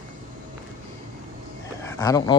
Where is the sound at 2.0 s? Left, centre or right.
Centre.